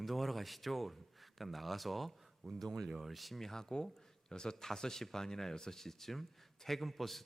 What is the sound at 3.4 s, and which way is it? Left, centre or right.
Speech, centre.